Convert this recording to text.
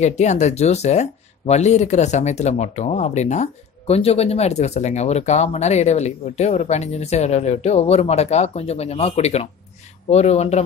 கட்டி அந்த ஜூஸை வலி இருக்கிற சமயத்தில் மட்டும் அப்படின்னா கொஞ்சம் கொஞ்சமாக எடுத்துக்க சொல்லுங்கள். ஒரு 1/4 மணி நேரம் இடைவெளி விட்டு, ஒரு 15 நிமிஷம் இடைவெளி விட்டு ஒவ்வொரு மடக்காக கொஞ்சம் கொஞ்சமாக குடிக்கணும். ஒரு 1.5.